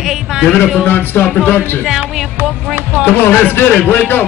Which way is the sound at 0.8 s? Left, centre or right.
Left.